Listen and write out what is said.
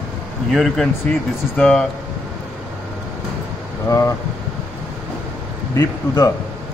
Here you can see this is the deep to the